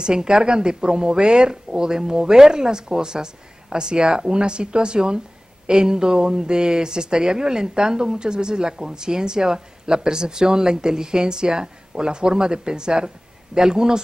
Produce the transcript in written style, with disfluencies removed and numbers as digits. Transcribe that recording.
Se encargan de promover o de mover las cosas hacia una situación en donde se estaría violentando muchas veces la conciencia, la percepción, la inteligencia o la forma de pensar de algunos.